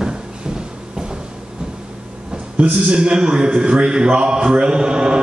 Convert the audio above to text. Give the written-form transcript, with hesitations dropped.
This is in memory of the great Rob Grill.